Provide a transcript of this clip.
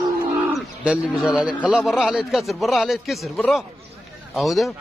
ده اللي بيسأل عليه. خلاها بالراحة لا يتكسر، بالراحة لا يتكسر، بالراحة. اهو ده.